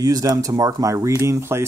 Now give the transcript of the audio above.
Use them to mark my reading place.